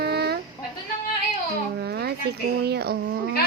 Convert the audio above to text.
Ito na nga eh, oh. Alright, si Kuya, oh.